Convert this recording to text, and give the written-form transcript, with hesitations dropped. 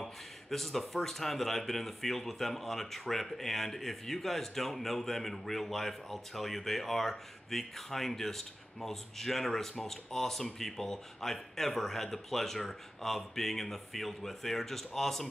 This is the first time that I've been in the field with them on a trip, and if you guys don't know them in real life, I'll tell you, they are the kindest, most generous, most awesome people I've ever had the pleasure of being in the field with. They are just awesome.